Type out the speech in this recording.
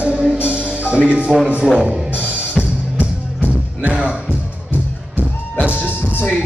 Let me get four on the floor. Now, that's just a tape.